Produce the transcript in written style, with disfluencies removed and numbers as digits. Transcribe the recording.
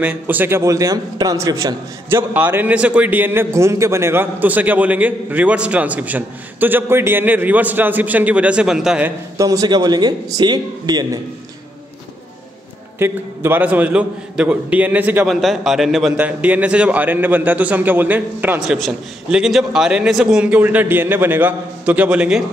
में, उसे क्या बोलते हैं हम? ट्रांसक्रिप्शन। जब आरएनए से कोई डीएनए घूम के बनेगा तो उसे क्या बोलेंगे? Reverse transcription. तो जब कोई DNA reverse transcription की वजह से बनता है तो हम उसे क्या बोलेंगे? cDNA। ठीक, दोबारा समझ लो। देखो डीएनए से क्या बनता है? आरएनए बनता है। डीएनए से जब आरएनए बनता है तो उसे हम क्या बोलते हैं? ट्रांसक्रिप्शन। लेकिन जब आरएनए से घूम के उल्टा डीएनए बनेगा तो क्या बोलेंगे?